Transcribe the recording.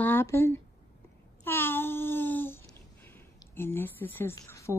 Robin. Hey. And this is his full.